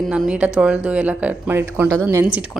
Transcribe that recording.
ನಾನು ನೀಟಾಗಿ ತೊಳೆದು ಎಲ್ಲ ಕಟ್ ಮಾಡಿ ಇಟ್ಕೊಂಡಿರೋದು, ನೆನೆಸಿಟ್ಕೊಂಡು.